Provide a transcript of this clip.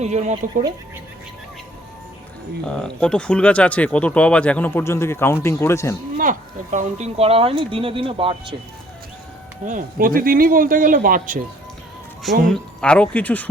নিজের মতো করে। কত ফুল গাছ আছে, কত টব আছে, এখনো পর্যন্ত কি কাউন্টিং করেছেন? না, কাউন্টিং করা হয়নি, দিনে দিনে বাড়ছে। হ্যাঁ, প্রতিদিনই বলতে গেলে বাড়ছে। আরও কিছু।